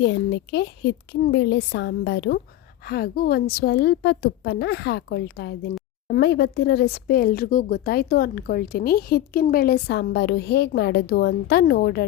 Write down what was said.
ಅನ್ನಕ್ಕೆ ಹಿದ್ಕಿನ ಬೇಳೆ ಸಾಂಬಾರು ಹಾಗೂ ಒಂದು ಸ್ವಲ್ಪ ತುಪ್ಪನ ಹಾಕ್ಕೊಳ್ತಾ ಇದ್ದೀನಿ. ನಮ್ಮ ಇವತ್ತಿನ ರೆಸಿಪಿ ಎಲ್ರಿಗೂ ಗೊತ್ತಾಯಿತು ಅಂದ್ಕೊಳ್ತೀನಿ. ಹಿದ್ಕಿನ ಬೇಳೆ ಸಾಂಬಾರು ಹೇಗೆ ಮಾಡೋದು ಅಂತ ನೋಡೋಣ.